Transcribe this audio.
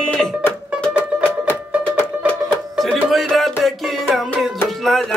চিঠি পইড়া দেখি আমি জোছনা।